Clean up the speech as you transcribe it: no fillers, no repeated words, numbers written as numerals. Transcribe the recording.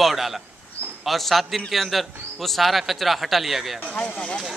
दबाव डाला और 7 दिन के अंदर वो सारा कचरा हटा लिया गया।